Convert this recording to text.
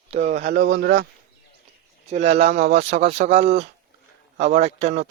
তো হ্যালো বন্ধুরা, চলে এলাম আবার সকাল সকাল আবার একটা নতুন।